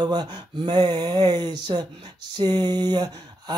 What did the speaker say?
Meesa.